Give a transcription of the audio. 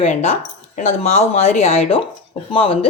வேண்டாம், ஏன்னா அது மாவு மாதிரி ஆகிடும். உப்புமா வந்து.